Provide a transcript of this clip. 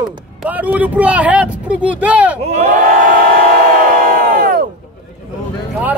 Barulho pro Arretes, pro Gudan! Cara,